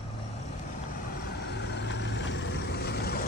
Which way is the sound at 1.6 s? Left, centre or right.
Left.